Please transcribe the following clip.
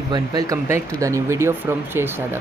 Everyone, welcome back to the new video from Sheikh Shadab.